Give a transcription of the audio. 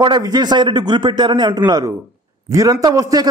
కూడా విజయసాయిరెడ్డి గురిపెట్టారని అంటున్నారు. వీరంతా వస్తే.